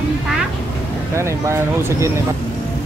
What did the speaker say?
8. Cái này ba Musaki này ba.